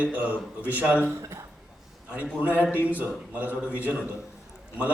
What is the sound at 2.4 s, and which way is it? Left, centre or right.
A man's voice, right.